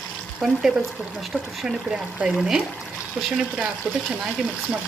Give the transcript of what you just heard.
1 table ಸ್ಪೂನಷ್ಟು ಹುರ್ಷಣಿ ಪುಡಿ ಹಾಕ್ತಾಯಿದ್ದೀನಿ. ಹುರ್ಷಣಿ ಪುಡಿ ಹಾಕ್ಬಿಟ್ಟು ಚೆನ್ನಾಗಿ ಮಿಕ್ಸ್.